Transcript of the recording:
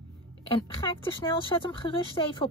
En ga ik te snel, zet hem gerust even op.